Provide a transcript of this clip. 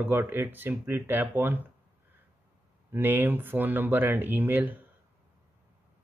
Forgot it, simply tap on name, phone number and email.